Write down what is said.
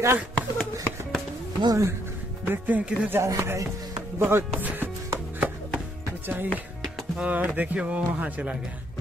और देखते हैं किधर जा रहा है, बहुत ऊंचाई। और देखिए वो वहाँ चला गया।